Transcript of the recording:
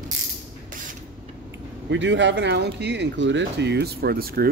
We do have an Allen key included to use for the screw.